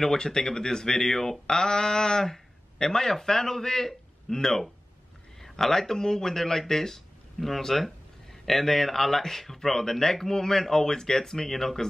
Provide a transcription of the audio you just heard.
Know what you think of this video. Am I a fan of it? No. I like the move when they're like this. You know what I'm saying? And then I like, bro, the neck movement always gets me, you know, because